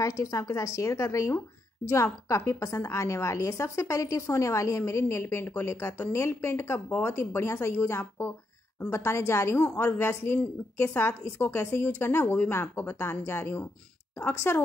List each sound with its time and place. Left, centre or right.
0.0 s a woman's voice: left
9.6 s a woman's voice: left